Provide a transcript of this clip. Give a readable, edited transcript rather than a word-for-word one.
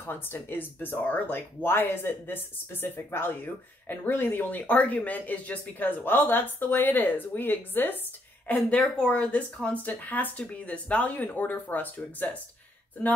Constant is bizarre. Like, why is it this specific value? And really the only argument is just because, well, that's the way it is. We exist, and therefore this constant has to be this value in order for us to exist. It's not